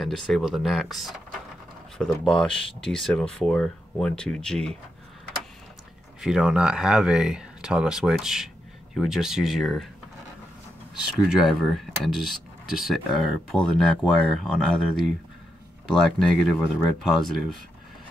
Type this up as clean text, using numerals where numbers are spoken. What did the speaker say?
And disable the NACS for the Bosch D7412G. If you do not have a toggle switch, you would just use your screwdriver and just pull the NAC wire on either the black negative or the red positive.